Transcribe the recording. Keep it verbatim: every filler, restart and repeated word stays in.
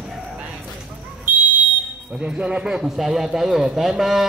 Pasensya na po, Bisaya tayo. Time out.